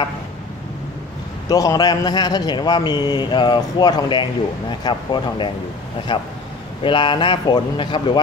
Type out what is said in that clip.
ตัวของแรมนะฮะท่านเห็นว่ามีขั้วทองแดงอยู่นะครับขั้วทองแดงอยู่นะครับ เวลาหน้าฝนนะครับหรือว่า